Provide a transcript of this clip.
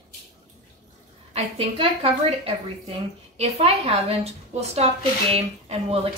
I think I've covered everything. If I haven't, we'll stop the game and we'll